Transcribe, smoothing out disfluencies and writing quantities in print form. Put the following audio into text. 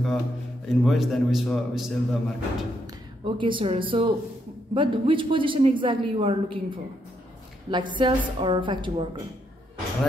Invoice, then we sell the market. Okay, sir. So, but which position exactly you are looking for? Like sales or factory worker?